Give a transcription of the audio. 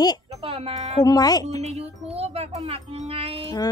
แล้วก็มา คุมไว้ ดูใน YouTube ว่าเขาหมักยังไง